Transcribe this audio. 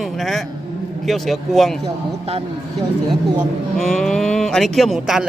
นะฮะเขี้ยวเสือกวง เขี้ยวหมูตันเขี้ยวเสือกวง อันนี้เขี้ยวหมูตันเหรอ?